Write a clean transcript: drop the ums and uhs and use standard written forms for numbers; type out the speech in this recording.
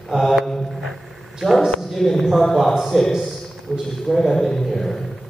Jarvis is given Park Lot 6, which is right up in here.